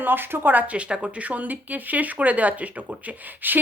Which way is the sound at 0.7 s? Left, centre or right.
Right.